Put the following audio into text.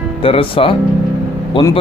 Teresa.